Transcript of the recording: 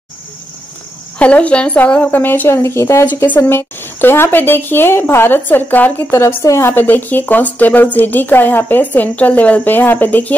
Hello student, स्वागत है आपका मेरे चैनल निकिता एजुकेशन में। तो यहाँ पे देखिए भारत सरकार की तरफ से यहाँ पे देखिए कांस्टेबल जीडी का यहाँ पे सेंट्रल लेवल पे यहाँ पे देखिए।